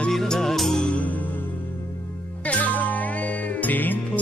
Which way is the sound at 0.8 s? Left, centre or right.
Left.